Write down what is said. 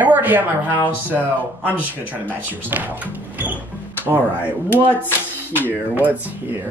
And we're already at my house, so I'm just going to try to match your style. All right, what's here? What's here?